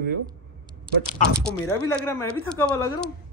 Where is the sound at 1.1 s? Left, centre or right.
Centre.